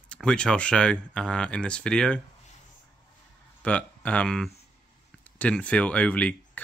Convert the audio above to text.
which I'll show in this video, but didn't feel overly